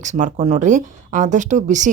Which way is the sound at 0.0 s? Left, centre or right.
Right.